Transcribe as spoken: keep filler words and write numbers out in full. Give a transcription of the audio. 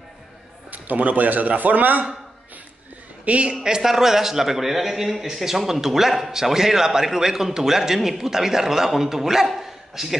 Como no podía ser de otra forma. Y estas ruedas, la peculiaridad que tienen es que son con tubular. O sea, voy a ir a la Paris-Roubaix con tubular. Yo en mi puta vida he rodado con tubular. Así que